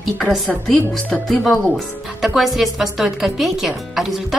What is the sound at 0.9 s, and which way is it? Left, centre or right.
Speech, centre.